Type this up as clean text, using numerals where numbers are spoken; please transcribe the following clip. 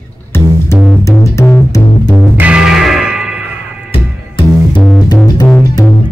(no speech)